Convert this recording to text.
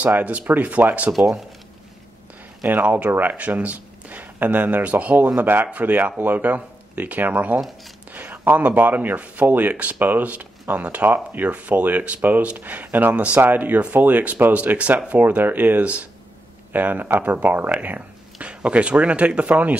Sides, it's pretty flexible in all directions. And then there's a hole in the back for the Apple logo, the camera hole. On the bottom, you're fully exposed. On the top, you're fully exposed. And on the side, you're fully exposed except for there is an upper bar right here. Okay, so we're gonna take the phone. You